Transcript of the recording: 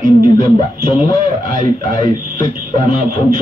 In December. From where I sit, and from.